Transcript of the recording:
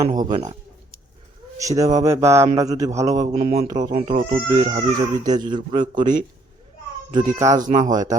হবে না সিধাভাবে, বা আমরা যদি ভালোভাবে কোনো মন্ত্র তন্ত্র তদবির হাবিজাবি দিয়ে যদি প্রয়োগ করি, যদি কাজ না হয়।